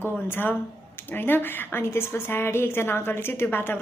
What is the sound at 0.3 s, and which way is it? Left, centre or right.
A woman's voice, left.